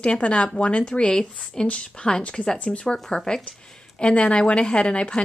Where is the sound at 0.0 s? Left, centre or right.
Left.